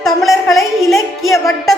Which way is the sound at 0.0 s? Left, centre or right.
Centre.